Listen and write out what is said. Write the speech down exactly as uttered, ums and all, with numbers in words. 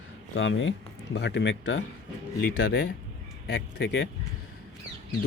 তো আমি ভার্টিমেকটা লিটারে এক থেকে।